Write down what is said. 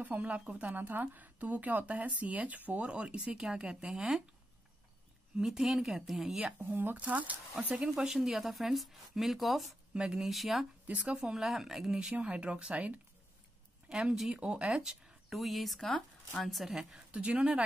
Formula आपको बताना था, तो वो क्या होता है CH4, और इसे क्या कहते हैं, मीथेन कहते हैं। ये होमवर्क था। और सेकंड क्वेश्चन दिया था friends milk of magnesia, जिसका फॉर्मूला है magnesium hydroxide MgOH2, ये इसका आंसर है। तो जिन्होंने